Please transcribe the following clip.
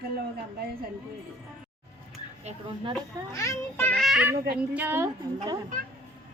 ఒక అబ్బాయి చనిపోయాడు. ఎక్కడ ఉంటున్నారు?